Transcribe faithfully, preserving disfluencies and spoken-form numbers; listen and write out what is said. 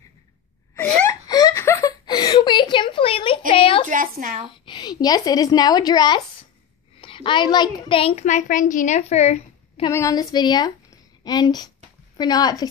We completely It is a failed. dress now. Yes, it is now a dress. I'd like to thank my friend Gina for coming on this video and for not fixing.